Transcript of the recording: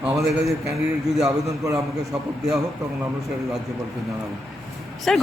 আমাদের কাছে ক্যান্ডিডেট যদি আবেদন করে আমাকে শপথ দেওয়া হোক, তখন আমরা সেটা রাজ্যপালকে জানাবো। স্যার।